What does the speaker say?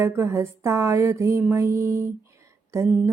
खड्गहस्ताय धीमहि तन्नो।